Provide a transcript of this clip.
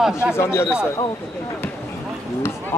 She's on the other side. Oh, okay.